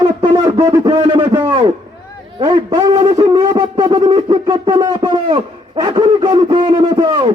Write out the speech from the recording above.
তোমার গদি ছেড়ে নেমে যাও। এই বাংলাদেশের নিরাপত্তা যদি নিশ্চিত করতে না পারো, এখনই গদি ছেড়ে নেমে যাও।